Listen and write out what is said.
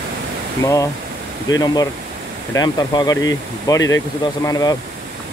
म 2 नम्बर ड्यामतर्फ अगाडि बढिरहेको छु दर्शक महानुभाव।